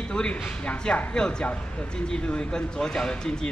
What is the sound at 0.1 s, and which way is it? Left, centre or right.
A woman's voice, left.